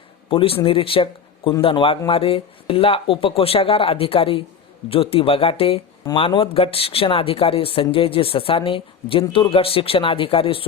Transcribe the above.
Police निरीक्षक कुंदन वाघमारे, जिल्हा उपकोषागार अधिकारी ज्योती बगाटे, मानवत गट शिक्षण अधिकारी संजयजी ससाने, जिंतूर गट शिक्षण अधिकारी.